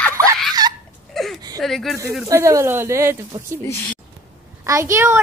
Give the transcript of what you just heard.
Dale, corte, corte. Pásame los boletos, poquito. Aquí.